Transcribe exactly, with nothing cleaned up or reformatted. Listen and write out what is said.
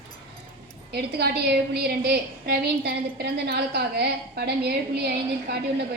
எடுத்துக்காட்டு ஏழு புள்ளி இரண்டு. பிரவீன் தனது பிறந்த நாளுக்காக படம் ஏழு புள்ளி ஐந்தில் காட்டியுள்ளபடி.